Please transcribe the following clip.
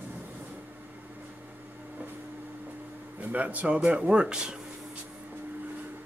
And that's how that works.